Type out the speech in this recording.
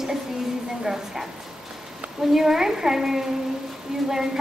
Daisies and Girl Scouts. When you are in primary, you learn.